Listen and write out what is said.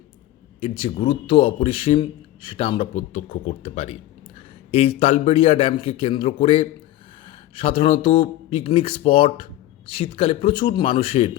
এর যে গুরুত্ব অপরিসীম, সেটা আমরা প্রত্যক্ষ করতে পারি। এই তালবেড়িয়া ড্যামকে কেন্দ্র করে সাধারণত পিকনিক স্পট, শীতকালে প্রচুর মানুষের।